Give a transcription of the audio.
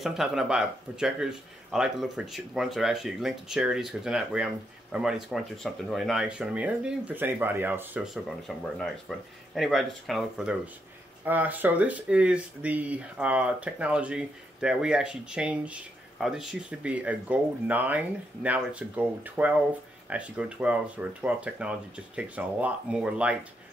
Sometimes when I buy projectors, I like to look for ones that are actually linked to charities, because then that way my money's going to something really nice, you know what I mean? And even if it's anybody else, still going to somewhere nice. But anyway, I just kind of look for those. So this is the technology that we actually changed. This used to be a Gold 9. Now it's a Gold 12. Actually, Gold 12 or 12 technology just takes a lot more light.